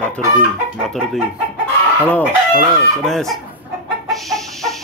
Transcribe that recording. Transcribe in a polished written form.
معترضين معترضين. خلاص خلاص أنا اسف.